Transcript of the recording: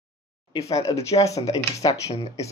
If an adjacent intersection is